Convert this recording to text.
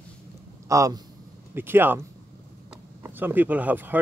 The Kiam, some people have heard